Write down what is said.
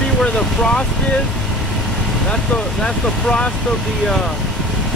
See where the frost is? That's the frost of the.